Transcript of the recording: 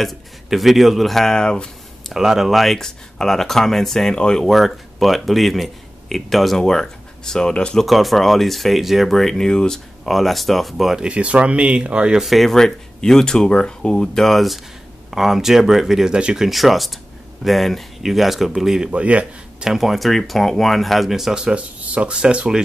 The videos will have a lot of likes, a lot of comments saying, oh, it worked, but believe me, it doesn't work. So just look out for all these fake jailbreak news, all that stuff. But if it's from me or your favorite YouTuber who does jailbreak videos that you can trust, then you guys could believe it. But yeah, 10.3.1 has been successfully.